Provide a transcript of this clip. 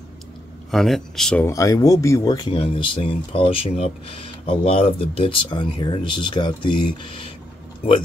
on it. So I will be working on this thing and polishing up a lot of the bits on here. This has got the what